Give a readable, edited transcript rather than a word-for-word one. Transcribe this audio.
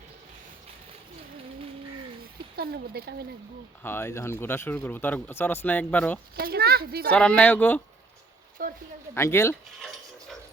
কীর্তনের মধ্যে কামে লাগবো। হয়, যখন ঘোরা শুরু করবো। তোর চরস নাই একবারও? কালকে তো দুইবার। চড়ার নাই গো। তোর কি কালকে? আঙ্কেল।